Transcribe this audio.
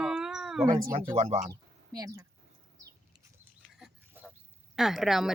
ว่ามันจะหวานหวาน แม่นค่ะ อ่ะเรามา